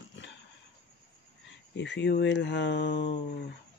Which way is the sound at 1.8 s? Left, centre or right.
Left.